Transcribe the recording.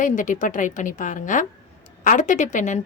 இந்த டிப்பை ட்ரை பண்ணி பாருங்கள். அடுத்த டிப் என்னன்னு